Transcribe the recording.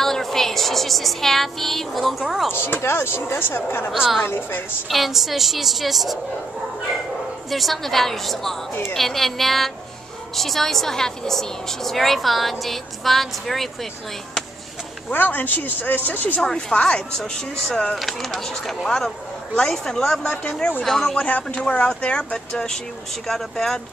On her face. She's just this happy little girl. She does. She does have kind of a smiley face. And so she's just, there's something about her you just love. Yeah. And that, she's always so happy to see you. She's very bonded, bonds very quickly. Well, and she's, it says she's only 5, so she's, you know, she's got a lot of life and love left in there. We don't know what happened to her out there, but she got a bad